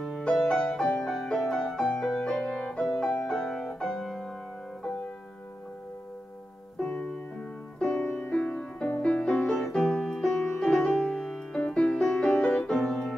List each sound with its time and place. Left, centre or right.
0.4 s music: centre
6.8 s music: centre
9.2 s music: centre